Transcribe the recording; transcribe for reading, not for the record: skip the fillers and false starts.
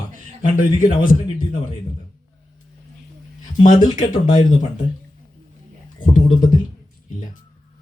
കണ്ടോ, എനിക്കൊരു അവസരം കിട്ടിയെന്നാ പറയുന്നത്. മതിൽക്കെട്ടുണ്ടായിരുന്നു പണ്ട് കൂട്ടുകുടുംബത്തിൽ? ഇല്ല.